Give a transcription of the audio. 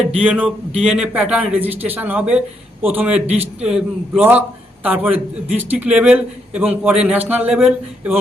DNA pattern registration হবে, প্রথমে block, তারপরে ডিস্ট্রিক্ট লেভেল এবং পরে ন্যাশনাল লেভেল এবং।